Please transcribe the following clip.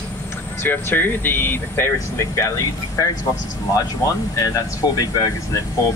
So we have two, the McFavourites and McValue. The McFavourites box is the larger one, and that's 4 big burgers and then 4